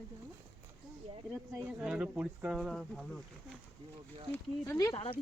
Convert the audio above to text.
একটু পরিষ্কার হলে আর ভালো হতো।